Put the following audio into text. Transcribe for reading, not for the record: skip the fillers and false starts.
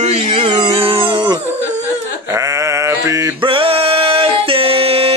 You. Happy birthday.